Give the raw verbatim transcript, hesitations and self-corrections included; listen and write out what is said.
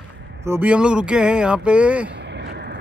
तो अभी हम लोग रुके हैं यहाँ पे।